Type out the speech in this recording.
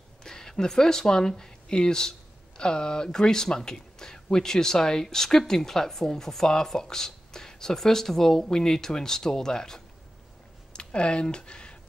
And the first one is GreaseMonkey, which is a scripting platform for Firefox. So first of all, we need to install that. And